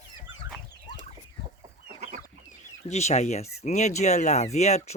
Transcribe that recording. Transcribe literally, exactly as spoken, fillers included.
Dzisiaj jest niedziela, wieczór.